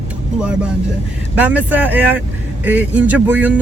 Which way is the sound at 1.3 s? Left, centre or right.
Centre.